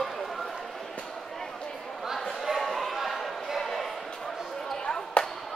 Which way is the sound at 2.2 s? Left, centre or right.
Centre.